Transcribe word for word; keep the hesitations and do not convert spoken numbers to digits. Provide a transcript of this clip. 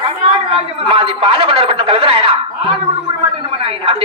మాది పాలకొండల పట్టణం కలదు నాయన.